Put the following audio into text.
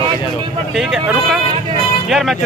ठीक है, रुका यार मैं।